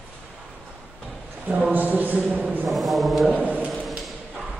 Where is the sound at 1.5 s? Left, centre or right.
Right.